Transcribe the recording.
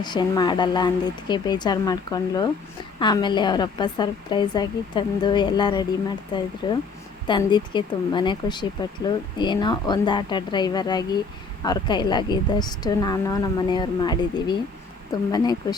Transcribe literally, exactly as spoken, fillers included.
ಮಾಡಲ್ಲ ಅಂದಿದ್ದಕ್ಕೆ ಬೇಜಾರು ಮಾಡ್ಕೊಂಡ್ಳು. ಆಮೇಲೆ ಅವರಪ್ಪ ಸರ್ಪ್ರೈಸಾಗಿ ತಂದು ಎಲ್ಲ ರೆಡಿ ಮಾಡ್ತಾಯಿದ್ರು. ತಂದಿದ್ದಕ್ಕೆ ತುಂಬಾ ಖುಷಿಪಟ್ಲು. ಏನೋ ಒಂದು ಆಟೋ ಡ್ರೈವರಾಗಿ ಅವ್ರ ಕೈಲಾಗಿದ್ದಷ್ಟು ನಾನು ನಮ್ಮ ಮನೆಯವ್ರು ಮಾಡಿದ್ದೀವಿ. ತುಂಬಾ ಖುಷಿ.